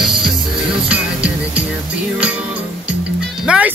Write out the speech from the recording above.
Feels right, then it can't be wrong. Nice.